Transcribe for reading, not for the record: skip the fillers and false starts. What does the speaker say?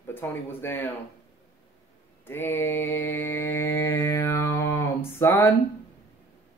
But Tony was down. Damn, son.